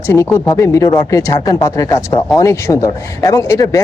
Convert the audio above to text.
নিখুঁতভাবে মিরর ওয়ার্কের ঝাড়খান পাথরের কাজ করা, অনেক সুন্দর। এবং এটার ব্যাক